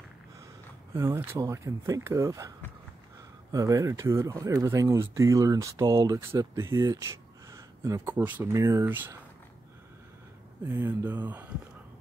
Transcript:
Well, that's all I can think of. I've added to it. Everything was dealer installed except the hitch and of course the mirrors. And